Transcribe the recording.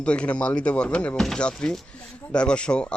তো এখানে মাল নিতে পারবেন এবং যাত্রী ড্রাইভার সহ।